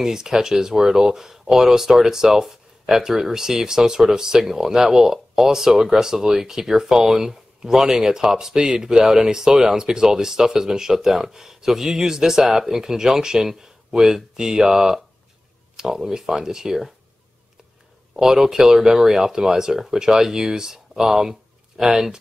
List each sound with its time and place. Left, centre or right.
0.0 s speech: centre
18.1 s speech: centre